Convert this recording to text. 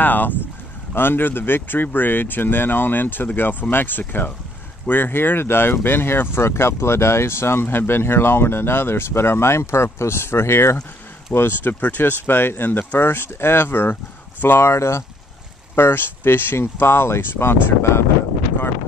South under the Victory Bridge and then on into the Gulf of Mexico. We're here today. We've been here for a couple of days. Some have been here longer than others, but our main purpose for here was to participate in the first ever Florida First Fishing Folly, sponsored by the Carpet.